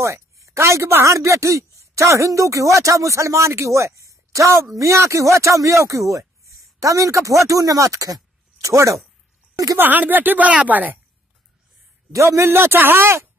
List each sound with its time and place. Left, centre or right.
0.0 s a sound: right
1.0 s speech: right
9.8 s speech: right
12.1 s a man's voice: right
12.4 s speech: right